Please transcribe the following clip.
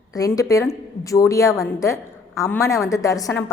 ரெண்டு பேரும் ஜோடியாக வந்து அம்மனை வந்து தரிசனம்.